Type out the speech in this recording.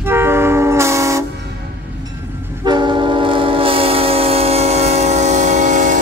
(no speech)